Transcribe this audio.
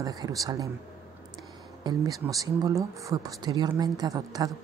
De Jerusalén. El mismo símbolo fue posteriormente adoptado.